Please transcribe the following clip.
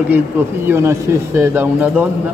Che il tuo figlio nascesse da una donna.